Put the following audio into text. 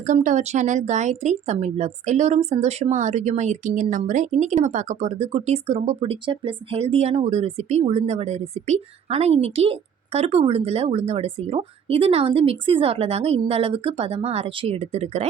Welcome to our channel Gayathri Tamil vlogs. எல்லோரும் சந்தோஷமாக ஆரோக்கியமாக இருக்கீங்கன்னு நம்புகிறேன். இன்றைக்கி நம்ம பார்க்க போகிறது குட்டீஸ்க்கு ரொம்ப பிடிச்ச ப்ளஸ் ஹெல்த்தியான ஒரு ரெசிபி, உளுந்த வடை ரெசிபி. ஆனால் இன்றைக்கி கருப்பு உளுந்தில் உளுந்த வடை செய்கிறோம். இது நான் வந்து மிக்சி ஜாரில் தாங்க இந்த அளவுக்கு பதமாக அரைச்சி எடுத்துருக்கிறேன்.